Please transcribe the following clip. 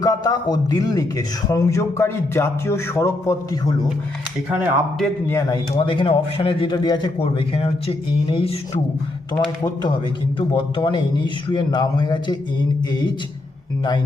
কলকাতা ও দিল্লিকে সংযোগকারী জাতীয় সড়ক পথটি হলো, এখানে আপডেট নেওয়া নাই, তোমাদের এখানে অপশানে যেটা দেওয়া আছে করবে, এখানে হচ্ছে NH 2 তোমাকে করতে হবে, কিন্তু বর্তমানে NH 2 এর নাম হয়ে গেছে NH 9।